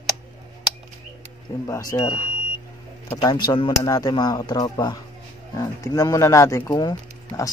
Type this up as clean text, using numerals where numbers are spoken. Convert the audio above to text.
Ito yung buzzer. Ta-time zone muna natin mga katropa. Yan. Tignan muna natin kung naka